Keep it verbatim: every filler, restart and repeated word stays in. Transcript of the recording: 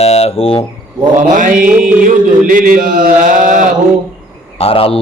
ওয়া মান ইউদলিলিল্লাহু। আর।